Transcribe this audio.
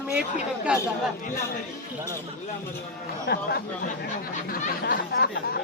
பிறக்காதா?